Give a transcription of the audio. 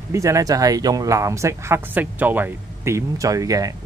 呢隻呢就係用藍色、黑色作為點綴嘅。